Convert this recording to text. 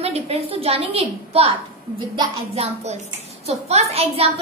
में डिफरेंस तो जानेंगे, but with the examples. So first example.